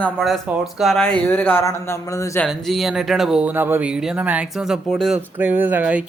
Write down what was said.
നമ്മുടെ സ്പോർട്സ് കാറായ ഈ ഒരു കാറാണ് നമ്മളിന്ന് ചലഞ്ച് ചെയ്യാനായിട്ടാണ് പോകുന്നത്. അപ്പോൾ വീഡിയോ ഒന്ന് maximum support, subscribe ചെയ്ത് സഹായിക്കുക.